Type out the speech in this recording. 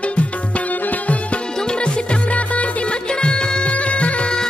دومره ستم را باندې مه کړه.